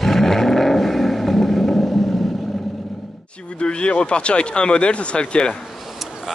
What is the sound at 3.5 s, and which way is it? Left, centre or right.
Speech, left.